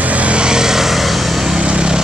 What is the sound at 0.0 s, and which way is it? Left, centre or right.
Vehicle, right.